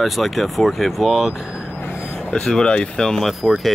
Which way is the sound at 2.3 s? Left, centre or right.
Centre.